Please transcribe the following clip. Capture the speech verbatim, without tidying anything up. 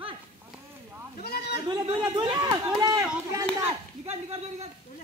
दूले दूले दूले दूले। निकल निकल निकल।